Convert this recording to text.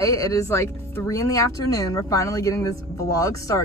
It is like 3 in the afternoon. We're finally getting this vlog started.